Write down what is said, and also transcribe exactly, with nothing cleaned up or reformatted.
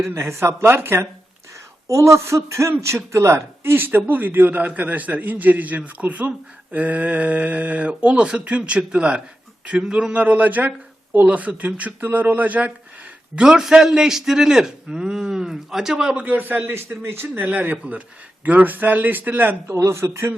Hesaplarken olası tüm çıktılar. İşte bu videoda arkadaşlar inceleyeceğimiz kısım ee, olası tüm çıktılar. Tüm durumlar olacak. Olası tüm çıktılar olacak. Görselleştirilir. Hmm, acaba bu görselleştirme için neler yapılır? Görselleştirilen olası tüm